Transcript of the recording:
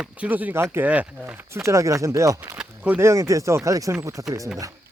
진로스님과 함께 출전하기로 하셨는데요. 그 내용에 대해서 간략 설명 부탁드리겠습니다.